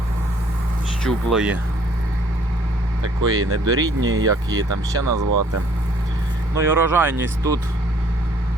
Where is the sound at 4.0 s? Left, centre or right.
Right.